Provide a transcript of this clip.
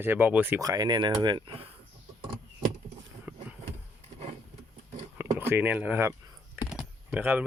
ใช้บล็อกเบอร์ 10ไขแน่นนะครับเพื่อน โอเคแน่นแล้วนะครับ นะครับ.